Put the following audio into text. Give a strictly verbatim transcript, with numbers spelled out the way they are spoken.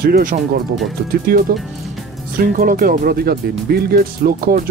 দৃঢ় সংকল্প করত। তৃতীয়ত, শৃঙ্খলাকে অগ্রাধিকার দিন। বিল গেটস লক্ষ্য অর্জন।